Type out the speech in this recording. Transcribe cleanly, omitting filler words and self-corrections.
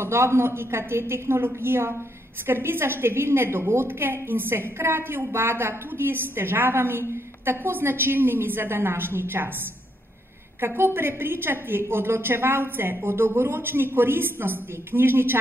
Sodobno IKT tehnologijo, skrbi za številne dogodke in se hkrati ubada tudi s težavami, tako značilnimi za današnji čas. Kako prepričati odločevalce o dolgoročni koristnosti knjižničarstva?